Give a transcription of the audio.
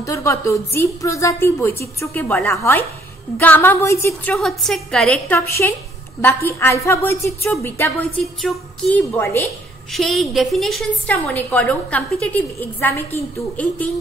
অন্তর্গত জীব প্রজাতি বৈচিত্র্যকে বলা হয়। গামা বৈচিত্র্য হচ্ছে কারেক্ট অপশন। বাকি আলফা বৈচিত্র্য, বিটা বৈচিত্র্য কি বলে সেই ডেফিনেশনসটা মনে করো। কম্পিটিটিভ এক্সামে কিন্তু এই তিনটে।